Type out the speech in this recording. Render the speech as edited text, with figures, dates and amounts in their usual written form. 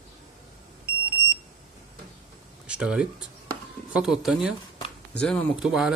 اشتغلت. الخطوة التانية زي ما مكتوب على.